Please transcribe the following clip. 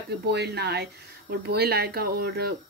Boil ना आए, और बॉयल आएगा और।